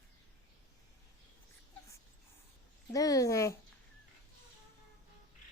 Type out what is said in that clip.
ดื้อไง